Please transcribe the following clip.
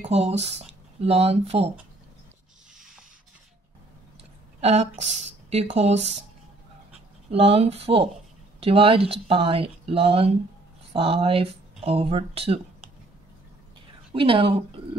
Equals ln 4. X equals ln 4 divided by ln 5 over 2. We know